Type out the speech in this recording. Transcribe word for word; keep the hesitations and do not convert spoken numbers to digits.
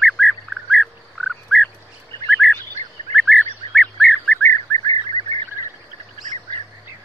(no speech)